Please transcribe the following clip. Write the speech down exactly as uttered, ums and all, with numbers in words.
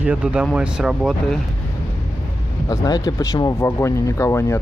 Еду домой с работы. А знаете, почему в вагоне никого нет?